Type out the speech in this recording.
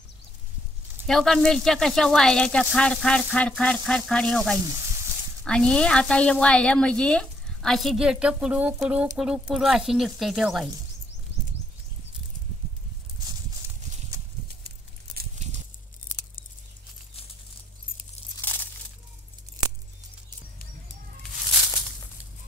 हे का मिरच्या कशा वाळल्या त्या, खाड खाड खाड खाड खाड खाड. हे का ही. आणि आता हे वाळल्या म्हणजे अशी देठ कुडू कुडू कुडू कुडू अशी निघते ते काही.